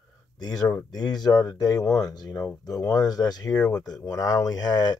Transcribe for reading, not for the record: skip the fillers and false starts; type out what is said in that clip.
These are the day ones, the ones that's here with the, when I only had